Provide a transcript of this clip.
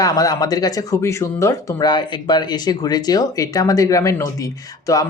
আমাদের কাছে খুবই সুন্দর, তোমরা একবার এসে ঘুরে যেও। এটা আমাদের গ্রামের নদী। তো।